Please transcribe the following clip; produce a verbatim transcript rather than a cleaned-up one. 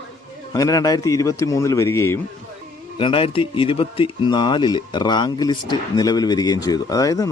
അങ്ങനെ രണ്ടായിരത്തി ഇരുപത്തി മൂന്നിൽ വരികയും രണ്ടായിരത്തി ഇരുപത്തി നാലിൽ റാങ്ക് ലിസ്റ്റ് നിലവിൽ വരികയും ചെയ്തു. അതായത്.